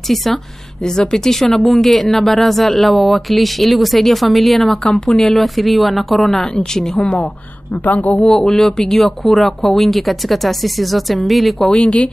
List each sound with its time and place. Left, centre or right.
0.1 s speech: centre
1.1 s speech: centre
6.4 s speech: left
7.0 s a woman's voice: left
7.8 s speech: left
8.3 s speech: centre
8.9 s speech: centre
11.7 s a woman's voice: left